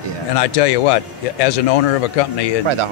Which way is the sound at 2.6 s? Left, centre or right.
Right.